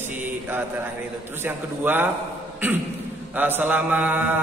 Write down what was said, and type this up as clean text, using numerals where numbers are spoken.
Terakhir itu. Terus yang kedua, selama